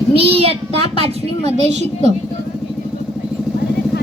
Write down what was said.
मी इयत्ता पाचवीमध्ये शिकतो.